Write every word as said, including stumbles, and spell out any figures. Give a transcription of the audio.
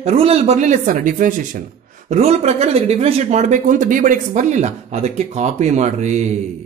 ರೂಲಲ್ಲಿ ಬರಲಿಲ್ಲ sir differentiation. Rule ಪ್ರಕಾರ ಇದಕ್ಕೆ ಡಿಫ್ರೆನ್ಶಿಯೇಟ್ ಮಾಡಬೇಕು ಅಂತ D by X ಬರಲಿಲ್ಲ, ಅದಕ್ಕೆ ಕಾಪಿ ಮಾಡ್ರಿ.